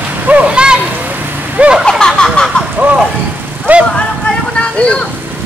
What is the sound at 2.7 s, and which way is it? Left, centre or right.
Rain, right.